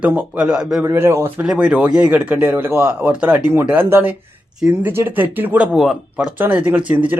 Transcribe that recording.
ഹോസ്പിറ്റലിൽ പോയി രോഗിയായി കിടക്കേണ്ടി വരും, അല്ലെങ്കിൽ ഓരോരുത്തരെ അടിയും കൊണ്ട്. എന്താണ് ചിന്തിച്ചിട്ട് തെറ്റിൽ കൂടെ പോവാം. പടച്ചോനെ നിങ്ങൾ ചിന്തിച്ചിട്ട്.